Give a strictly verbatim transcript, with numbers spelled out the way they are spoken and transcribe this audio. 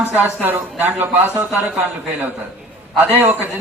రాస్తారు, దాంట్లో పాస్ అవుతారు, కానీ ఫెయిల్ అవుతారు. అదే ఒక.